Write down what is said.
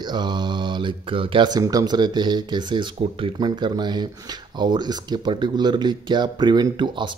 Like क्या symptoms रहते हैं, कैसे इसको ट्रीटमेंट करना है और इसके पर्टिकुलरली क्या प्रिवेंटिव।